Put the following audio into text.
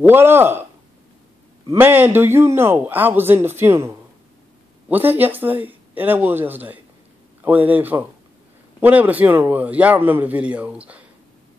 What up? Man, do you know I was in the funeral? Was that yesterday? Yeah, that was yesterday. Or the day before. Whatever the funeral was. Y'all remember the videos.